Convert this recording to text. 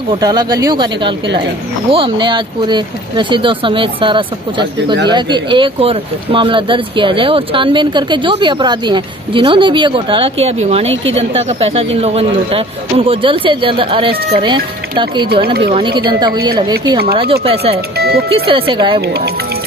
घोटाला गलियों का निकाल के लाए, वो हमने आज पूरे रसीदों समेत सारा सब कुछ एसपी को दिया कि एक और मामला दर्ज किया जाए और छानबीन करके जो भी अपराधी हैं, जिन्होंने भी ये घोटाला किया, भिवानी की जनता का पैसा जिन लोगों ने लूटा है, उनको जल्द से जल्द अरेस्ट करें, ताकि जो है ना भिवानी की जनता को ये लगे कि हमारा जो पैसा है वो किस तरह से गायब हुआ है।